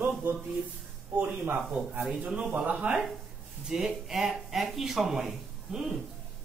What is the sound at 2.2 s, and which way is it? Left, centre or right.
Speech, right.